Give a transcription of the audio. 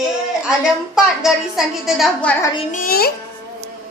Ada empat garisan kita dah buat hari ni.